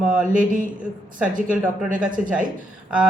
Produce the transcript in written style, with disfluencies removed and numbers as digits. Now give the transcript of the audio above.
Lady surgical ডক্টরের কাছে যাই। আর।